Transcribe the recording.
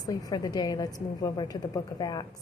For the day, let's move over to the book of Acts.